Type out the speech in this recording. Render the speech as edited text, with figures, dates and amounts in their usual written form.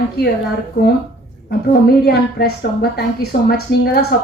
Thank you எல்லாருக்கும். அப்புறம் media and press ரொம்ப thank you so much. நீங்கள் தான்.